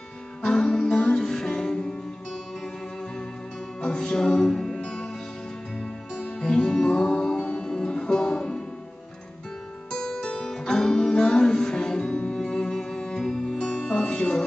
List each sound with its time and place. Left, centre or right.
0.4 s music: centre
3.8 s music: centre
9.8 s music: centre